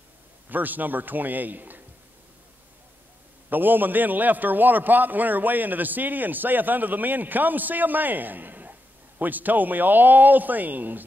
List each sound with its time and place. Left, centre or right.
0.5 s a man's voice: right
3.4 s a man's voice: right